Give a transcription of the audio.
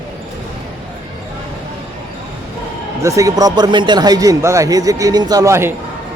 जसे की proper maintain hygiene. बघा, हे जे क्लिनिंग चालू आहे.